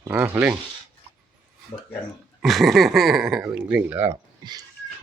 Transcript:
อ่ะเร่ง บักยัง เร่งเร่งแล้ว